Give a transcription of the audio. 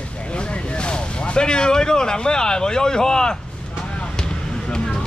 这鱿鱼花阁有人欲爱无？鱿鱼花。